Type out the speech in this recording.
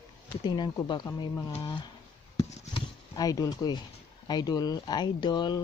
Titingnan ko baka may mga idol ko eh. Idol, idol.